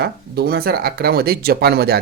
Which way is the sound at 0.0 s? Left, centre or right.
Right.